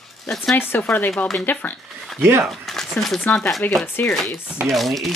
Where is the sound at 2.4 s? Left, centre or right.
Centre.